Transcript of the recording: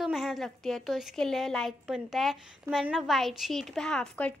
तो मेहनत लगती है, तो इसके लिए लाइक बनता है। तो मैंने ना वाइट शीट पे हाफ कट।